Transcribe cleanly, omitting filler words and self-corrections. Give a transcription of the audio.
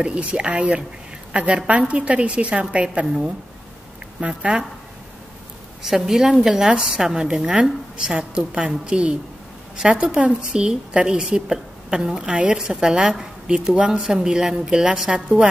Berisi air. Agar panci terisi sampai penuh, maka 9 gelas sama dengan satu panci. Satu panci terisi penuh air setelah dituang 9 gelas satuan.